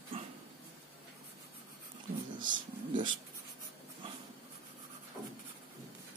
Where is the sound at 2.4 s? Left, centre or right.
Centre.